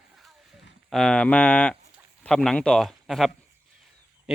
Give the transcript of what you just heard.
มา ทำหนังต่อนะครับ